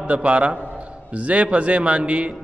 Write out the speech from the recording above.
د پاره ځای په ځای باندې.